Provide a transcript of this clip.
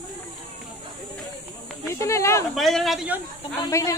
Dito na lang. Tambayan na natin yun. Tambay na.